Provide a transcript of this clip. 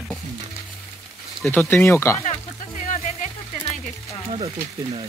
で、取ってみようか。まだ今年は全然取ってないですか？まだ取ってない。